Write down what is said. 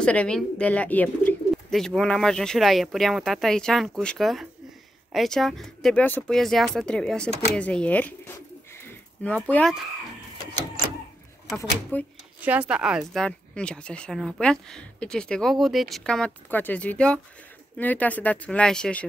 Să revin de la iepuri. Deci bun, am ajuns și la iepuri, am mutat aici în cușcă. Aici trebuia să puieze asta, trebuia să puieze ieri. Nu a puiat. A făcut pui. Și asta azi, dar nici asta nu a puiat. Deci este Gogo, deci cam atât cu acest video. Nu uitați să dați un like, share și